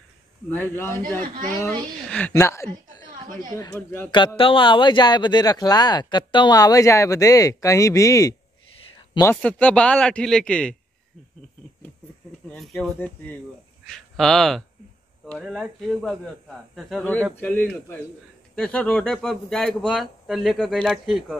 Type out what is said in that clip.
मैदान जाता। ना। सड़के पर जाता। कत्तौ आवे जाए बदे रखला, कत्तौ आवे जाए बदे कहीं भी मस्त त बा लाठी लेके। इनके बदे ठीक बा। हाँ। तोहरे लायक ठीक बा व्यवस्था। तैसे रोडे चली न पाई। तैसे रोडे पर जाए के बाद तो लेके गईला ठीक है।